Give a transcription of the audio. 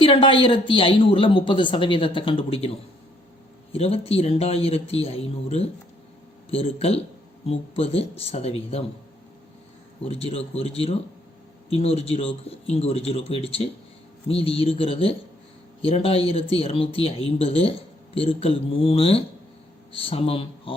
2500ல் 30% கண்டுபிடிக்கணும். 22,500 பெருக்கல் 30%. ஒரு ஜீரோக்கு ஒரு ஜீரோ, இன்னொரு ஜீரோவுக்கு இங்கே ஒரு ஜீரோ போயிடுச்சு. மீதி இருக்கிறது 2250 பெருக்கல் 3 சமம்.